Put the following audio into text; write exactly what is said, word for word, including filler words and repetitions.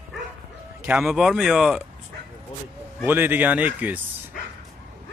Kami bormi yo bo'ladigani ikki yuz?